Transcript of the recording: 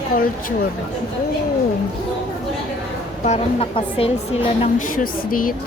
Culture. Oh. Parang nakasale sila ng shoes dito.